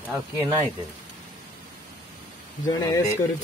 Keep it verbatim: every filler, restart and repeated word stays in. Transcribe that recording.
ଆଉ କିଏ ନାହିଁ ତେବେ? ଜଣେ ଏସ୍ କରୁଛି।